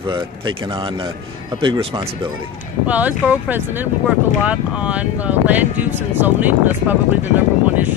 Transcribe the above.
Taken on a big responsibility. Well, as borough president, we work a lot on land use and zoning. That's probably the number one issue.